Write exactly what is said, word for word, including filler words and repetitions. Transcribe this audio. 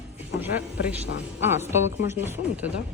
Вже прийшла. А, столик можна сунути, так? Да?